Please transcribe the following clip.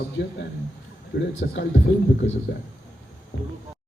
Subject, and today it's a cult film because of that.